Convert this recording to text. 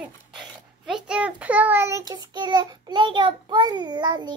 Hvis du prøver ikke skulle legge boller.